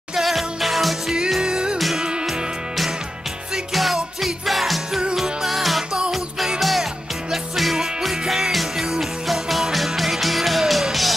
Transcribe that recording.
Girl, now it's you. Sink your teeth right through my bones, baby. Let's see what we can do. Come on and make it up.